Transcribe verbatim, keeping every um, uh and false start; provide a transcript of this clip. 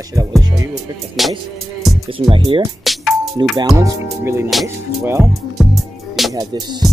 I want to show you real quick. That's nice. This one right here, New Balance, really nice as well. And you have this.